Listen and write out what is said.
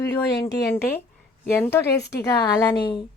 Video ఏంటి అంటే ఎంతో టేస్టీగా అలానే.